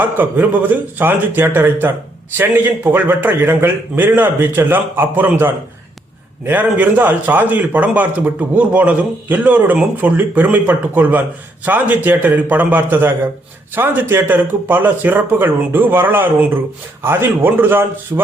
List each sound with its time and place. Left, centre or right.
0.0 s a man's voice: right